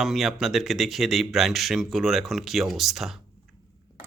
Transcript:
আমি আপনাদেরকে দেখিয়ে দিই ব্রাইন শ্রিম্পগুলোর এখন কি অবস্থা।